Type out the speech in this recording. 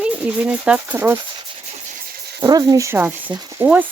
І він і так розмішався. Ось.